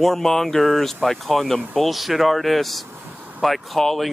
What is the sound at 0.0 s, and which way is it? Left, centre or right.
Speech, centre.